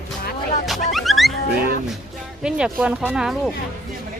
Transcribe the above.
วิน วินอย่ากวนเขานะลูก